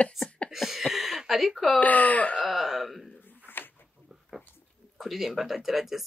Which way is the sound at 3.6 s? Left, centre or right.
Left.